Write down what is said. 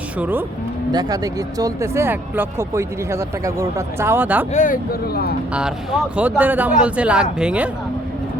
শুরু, দেখা দেখি চলতেছে। 1,35,000 টাকা গরুটা চাওয়া দাম, আর খদ্দের দাম বলছে লাখ ভেঙে।